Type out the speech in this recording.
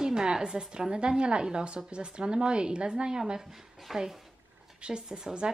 Ze strony Daniela, ile osób, ze strony mojej, ile znajomych. Tutaj wszyscy są.